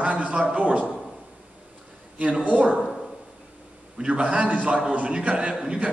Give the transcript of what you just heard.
Behind these locked doors, in order, when you're behind these locked doors, when you got